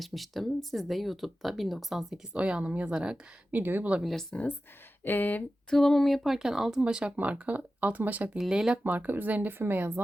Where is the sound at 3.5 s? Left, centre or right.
Right.